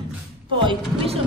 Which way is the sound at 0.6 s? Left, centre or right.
Centre.